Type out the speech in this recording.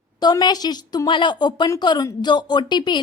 तो मेसेज तुम्हाला ओपन करून जो OTP.